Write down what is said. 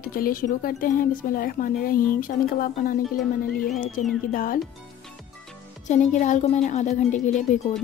तो चलिए शुरू करते हैं। बिस्मिल्लाहिर्रहमानिर्रहीम। शामी कबाब बनाने के लिए मैंने लिया है चने की दाल। चने की दाल को मैंने आधा घंटे के लिए भिगो।